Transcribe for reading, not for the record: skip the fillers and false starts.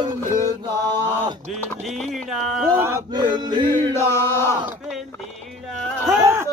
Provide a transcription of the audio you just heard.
बेलीड़ा बेलीड़ा बेलीड़ा।